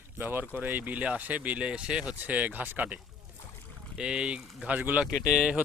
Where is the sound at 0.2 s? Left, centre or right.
Right; by 5.6 s centre.